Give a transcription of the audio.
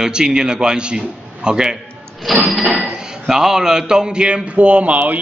有静电的关系，OK。然后呢，冬天脱毛衣。